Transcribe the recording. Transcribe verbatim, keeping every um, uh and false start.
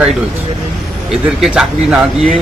হয়েছে। এদেরকে চাকরি না দিয়ে।